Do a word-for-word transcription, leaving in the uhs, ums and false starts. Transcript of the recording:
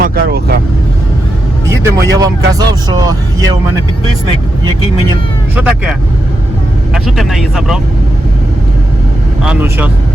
Макароха. Їдемо, я вам казав, що є у мене підписник, який мені. Що таке? А що ти в неї забрав? А ну щас.